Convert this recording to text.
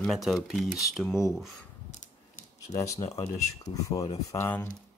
Metal piece to move. So that's the other screw for the fan.